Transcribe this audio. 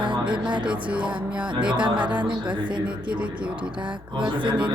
내 말에 주의하며 내가 말하는 것에 네 귀를 기울이라. 그것은 내.